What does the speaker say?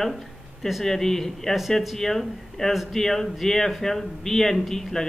त्यसै गरी SHEL, SDL, JFL, BNT।